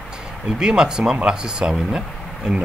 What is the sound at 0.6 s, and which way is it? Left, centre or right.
Speech, centre.